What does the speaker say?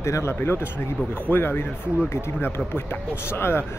Tener la pelota, es un equipo que juega bien el fútbol, que tiene una propuesta osada.